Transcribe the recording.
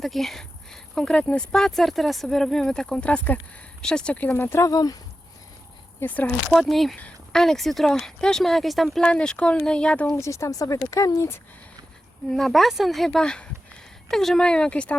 Taki konkretny spacer. Teraz sobie robimy taką traskę 6-kilometrową. Jest trochę chłodniej. Aleks jutro też ma jakieś tam plany szkolne. Jadą gdzieś tam sobie do Chemnitz. Na basen chyba. Także mają jakieś tam